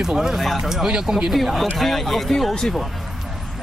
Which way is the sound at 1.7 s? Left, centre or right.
Centre.